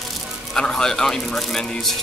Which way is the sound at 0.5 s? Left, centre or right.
Centre.